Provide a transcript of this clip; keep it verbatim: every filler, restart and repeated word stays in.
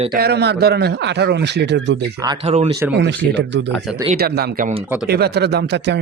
এরম আর ধরেন আঠারো উনিশ লিটার দুধ হয়েছে। আঠারো উনিশের মতো ছিল। উনিশ লিটার দুধ হয়েছে। আচ্ছা, তো এটার দাম কেমন, কত টাকা? এবার তার দাম চাচ্ছি আমি।